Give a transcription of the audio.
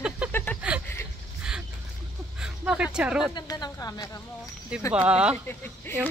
Bakit charot? Ang ganda ng camera mo. Diba? Yung